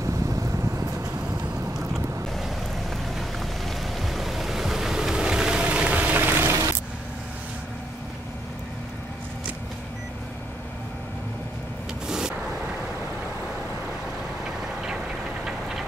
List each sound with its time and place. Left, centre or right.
0.0 s vehicle: right
1.8 s vehicle: centre; by 6.7 s right
12.1 s vehicle: centre
14.4 s vehicle: centre